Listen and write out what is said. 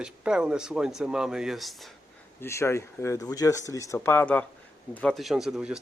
Pełne słońce mamy, jest dzisiaj 20 listopada 2020.